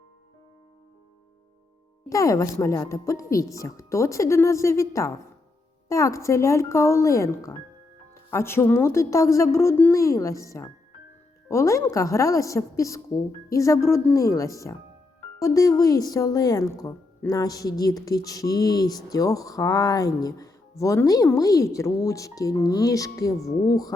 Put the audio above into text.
Вітаю вас, малята, подивіться, хто це до нас завітав. Так, це лялька Оленка. А чому ти так забруднилася? Оленка гралася в піску і забруднилася. Подивись, Оленко, наші дітки чисті, охайні. Вони миють ручки, ніжки, вуха.